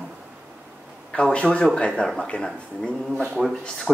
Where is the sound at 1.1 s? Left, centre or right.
Centre.